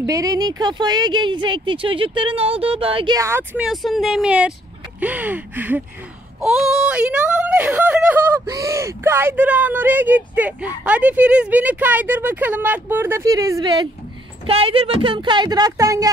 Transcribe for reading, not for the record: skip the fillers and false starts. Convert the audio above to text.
Beren'in kafaya gelecekti. Çocukların olduğu bölgeye atmıyorsun Demir. Oo, inanmıyorum. Kaydıran oraya gitti. Hadi frisbee'ni kaydır bakalım. Bak burada frisbee. Kaydır bakalım, kaydıraktan gel.